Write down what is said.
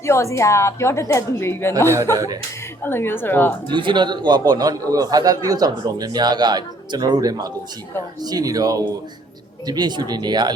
ပျော်စရာပြောတတ်တဲ့သူတွေကြီးပဲနော် ဟုတ်တယ်ဟုတ်တယ်ဟုတ်တယ် အဲ့လိုမျိုးဆိုတော့ လူချင်းတော့ဟိုပါပေါ့နော်ဟိုဟာသသရုပ်ဆောင်တော်တော်များများကကျွန်တော်တို့ထဲမှာအကုန်ရှိရှိနေတော့ဟိုဒီပြင် shooting တွေက။